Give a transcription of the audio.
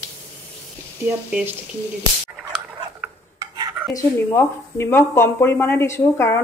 এতিয়া পেষ্টখিনি দি দিছোঁ নিমখ। নিমখ কম পৰিমাণে দিছোঁ, কাৰণ।